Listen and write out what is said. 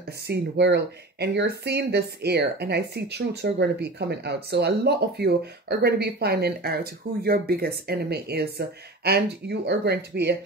Unseen world, and you're seeing this here, and I see truths are going to be coming out. So a lot of you are going to be finding out who your biggest enemy is, and you are going to be